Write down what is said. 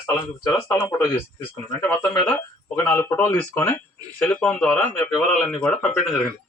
స్థలం చూపించారో స్థలం ఫోటో తీసుకున్నాడు. అంటే మొత్తం మీద ఒక 4 ఫోటోలు తీసుకొని సెల్ ఫోన్ ద్వారా మీ యొక్క వివరాలన్నీ కూడా పంపించడం జరిగింది.